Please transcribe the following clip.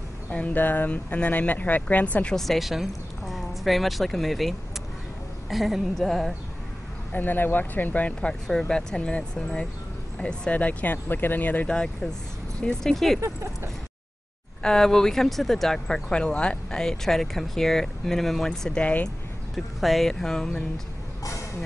And then I met her at Grand Central Station. Oh. It's very much like a movie. And then I walked her in Bryant Park for about 10 minutes, and I said I can't look at any other dog because she is too cute. Well, we come to the dog park quite a lot. I try to come here minimum once a day. We play at home and, you